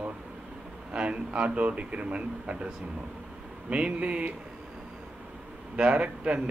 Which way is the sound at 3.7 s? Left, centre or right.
Right.